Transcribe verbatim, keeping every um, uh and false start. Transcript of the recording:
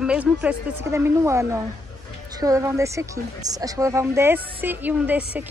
O mesmo preço desse aqui da Minuano, ó. Acho que eu vou levar um desse aqui. Acho que eu vou levar um desse e um desse aqui.